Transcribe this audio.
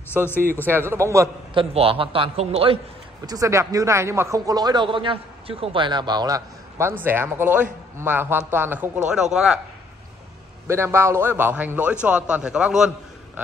Sơn si của xe rất là bóng mượt, thân vỏ hoàn toàn không lỗi. Một chiếc xe đẹp như này nhưng mà không có lỗi đâu các bác nhá. Chứ không phải là bảo là bán rẻ mà có lỗi, mà hoàn toàn là không có lỗi đâu các bác ạ. Bên em bao lỗi, bảo hành lỗi cho toàn thể các bác luôn.